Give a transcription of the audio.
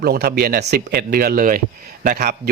ลงทะเบียนเนี่ย11 เดือนเลยนะครับ